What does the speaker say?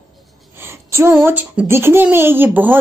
चोंच दिखने में ये बहुत।